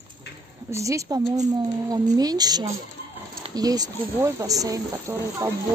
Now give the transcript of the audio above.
Здесь, по-моему, он меньше. Есть другой бассейн, который побольше.